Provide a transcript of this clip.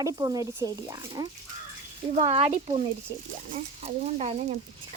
വാടിപ്പോകുന്നൊരു ചെടിയാണ് ഇത്, വാടിപ്പോകുന്നൊരു ചെടിയാണ്. അതുകൊണ്ടാണ് ഞാൻ പിച്ചി.